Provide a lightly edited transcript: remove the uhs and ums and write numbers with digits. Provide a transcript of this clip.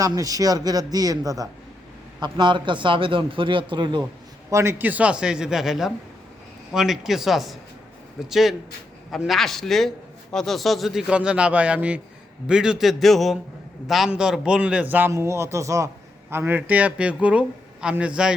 আপনি শেয়ার করে দিয়েন দাদা, আপনার কাছে আবেদন ফরিয়াদ রইল। অনেক কিছু আছে, এই যে দেখাইলাম, অনেক কিছু আছে, বুঝছেন? আপনি আসলে অথচ যদি কন যে না ভাই আমি ভিডিওতে দেহম, দাম দর বললে জামু, অথচ আপনি টেয়া পে করুম, আপনি যাই।